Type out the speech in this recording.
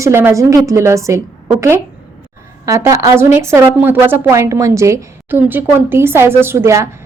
शिलाई मार्जिन घेतलेलं असेल. ओके, आता अजून एक सर्वात महत्त्वाचा पॉईंट म्हणजे तुमची कोणतीही साईज असू द्या.